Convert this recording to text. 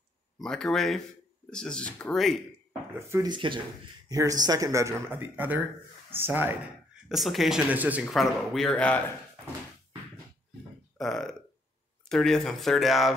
Microwave. This is just great. The Foodies Kitchen. Here's the second bedroom at the other side. This location is just incredible. We are at 30th and 3rd Ave.